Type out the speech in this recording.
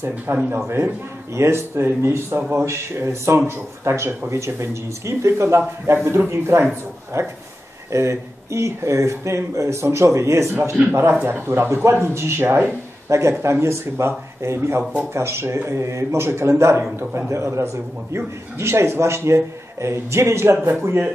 Kaminowym jest miejscowość Sączów, także w powiecie będzińskim, tylko na jakby drugim krańcu, tak? I w tym Sączowie jest właśnie parafia, która dokładnie dzisiaj, tak jak tam jest chyba, Michał, pokaż, może kalendarium, to będę od razu mówił. Dzisiaj jest właśnie 9 lat brakuje.